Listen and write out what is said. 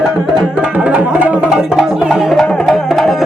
அந்த மாசான மறிக்கொழுந்து.